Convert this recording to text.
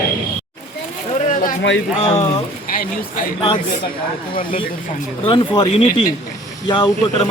आज run for unity या उपक्रमा.